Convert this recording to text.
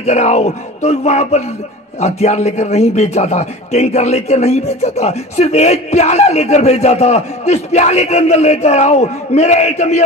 लेकर आओ। तो वहां पर हथियार लेकर नहीं भेजा था, टैंकर लेकर नहीं भेजा था, सिर्फ एक प्याला लेकर भेजा था। इस प्याले के अंदर लेकर आओ, मेरे एटमी।